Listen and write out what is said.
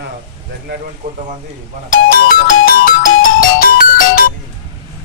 జరిగినటువంటి కొంతమంది మన కార్యకర్తలు.